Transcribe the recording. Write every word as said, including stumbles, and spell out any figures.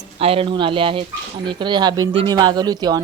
Iron होऊन आले आहेत. आणि इकडे हा बिंदी मी मागवली होती ऑन.